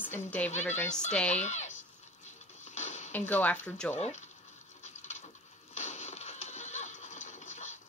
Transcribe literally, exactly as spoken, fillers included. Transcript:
And David are gonna stay and go after Joel.